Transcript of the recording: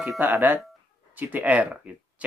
Kita ada CTR gitu.